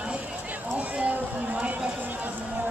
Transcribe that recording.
Also, you might recognize more.